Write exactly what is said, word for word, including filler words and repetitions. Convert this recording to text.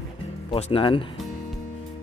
Poznan.